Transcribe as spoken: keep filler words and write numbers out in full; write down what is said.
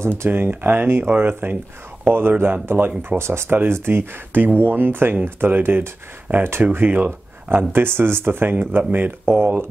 Wasn't doing any other thing other than the lighting process. That is the, the one thing that I did uh, to heal, and this is the thing that made all